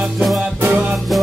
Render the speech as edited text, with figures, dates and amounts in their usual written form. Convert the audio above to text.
Do I, do I, do.